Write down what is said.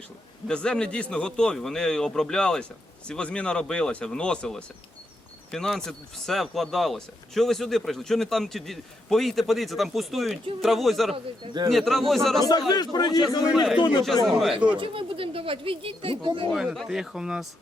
Де землі дійсно готові, вони оброблялися, сівозміна робилася, вносилася. Фінанси все вкладалося. Чого ви сюди прийшли? Чого не там поїдьте, подивіться, там пустують травою Ні, травою заростають. Ну так ви ж приїхали, ніхто не Куча земель. Чому ми будемо давати? Ви йдіть та й Спокійно, тихо в нас.